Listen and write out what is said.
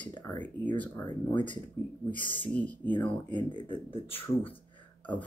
Our ears are anointed. We see, you know, and the truth of